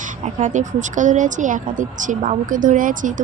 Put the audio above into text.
এক হাতে ফুচকা ধরে আছি, এক হাতে বাবুকে ধরে আছি। তো।